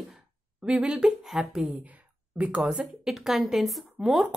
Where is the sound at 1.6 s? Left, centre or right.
Right.